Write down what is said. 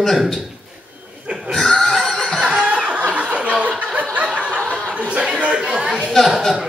Note?